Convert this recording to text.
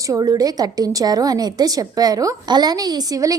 చోళుడే కట్టించారు అని అయితే చెప్పారు. అలానే ఈ శివలింగ